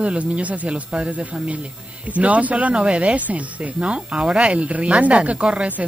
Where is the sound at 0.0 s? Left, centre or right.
Right.